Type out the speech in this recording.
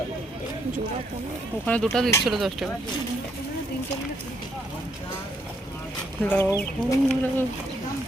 ওখানে দুটো দিচ্ছিল 10 টাকা। লাউ কুমড়ো।